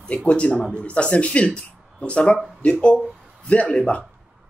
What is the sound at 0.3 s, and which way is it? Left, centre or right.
Speech, left.